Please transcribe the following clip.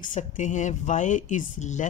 सकते हैं y is less.